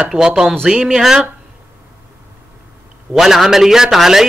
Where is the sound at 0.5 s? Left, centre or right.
Centre.